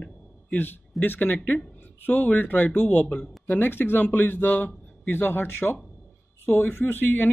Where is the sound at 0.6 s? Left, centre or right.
Left.